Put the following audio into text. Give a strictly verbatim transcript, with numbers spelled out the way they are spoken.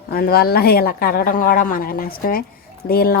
అందువల్ల ఇలా కడగడం కూడా మనకు నష్టమే. దీనిలో.